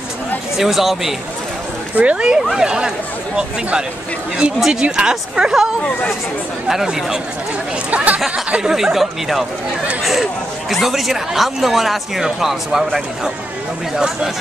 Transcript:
It was all me. Really? Well, think about it. Did you ask for help? I don't need help. I really don't need help. Because nobody's gonna. I'm the one asking her to prom, so why would I need help? Nobody else does.